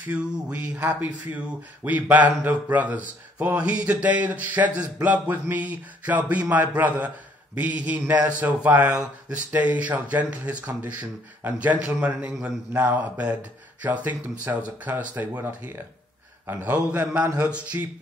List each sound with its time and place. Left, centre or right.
0.1 s a man's voice: centre